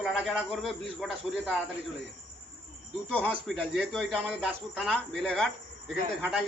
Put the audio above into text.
লাড়াচাড়া করবে, বিষ গোটা সরিয়ে তাড়াতাড়ি চলে যাবে। দ্রুত হসপিটাল, যেহেতু এটা আমাদের দাসপুর থানা বেলেঘাট, এখান থেকে ঘাটাল।